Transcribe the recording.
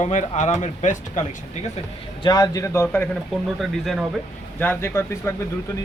গরমের আরামের best collection, ঠিক আছে? যার যেটা দরকার, এখানে 15টা ডিজাইন হবে। যার যে কয় পিস লাগবে দ্রুত নিয়ে।